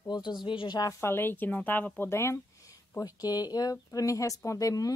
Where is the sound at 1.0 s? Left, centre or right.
Left.